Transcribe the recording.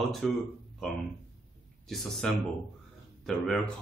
How to disassemble the rear.